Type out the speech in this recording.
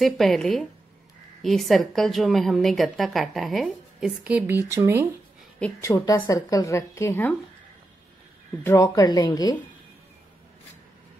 सबसे पहले ये सर्कल जो मैं हमने गत्ता काटा है, इसके बीच में एक छोटा सर्कल रख के हम ड्रॉ कर लेंगे।